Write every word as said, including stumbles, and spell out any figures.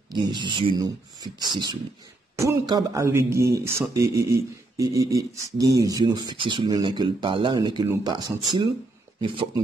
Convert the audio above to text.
Gen zye nou fikse sou li. Pou nou kab arive gen, e, e, e, e, e, e, gen zye nou fikse sou li, menm lè ke l pa la, menm lè ke nou pa santi l, men fòk nou.